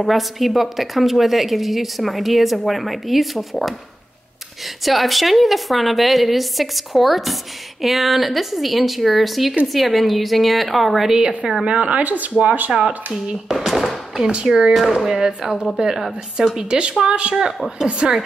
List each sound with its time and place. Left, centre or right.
0.0 s a woman's voice: centre
4.8 s a woman's voice: centre
11.6 s speech: right
12.7 s speech: centre
14.2 s a woman's voice: centre
14.8 s a woman's voice: centre
15.1 s a woman's voice: centre